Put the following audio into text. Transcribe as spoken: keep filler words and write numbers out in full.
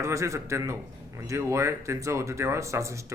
अठराशे सत्त्याण्णव म्हणजे वय त्यांचं होतं तेव्हा सहासष्ट.